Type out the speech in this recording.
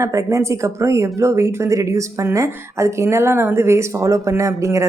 நான் ப்ரெக்னன்சிக்கு அப்புறம் எவ்வளோ வெயிட் வந்து ரெடியூஸ் பண்ணேன், அதுக்கு என்னெல்லாம் நான் வந்து வேஸ் ஃபாலோ பண்ணேன் அப்படிங்கிறத.